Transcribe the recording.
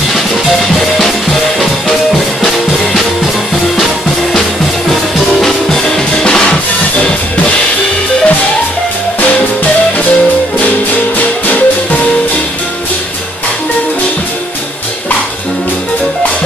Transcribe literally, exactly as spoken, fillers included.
(no speech)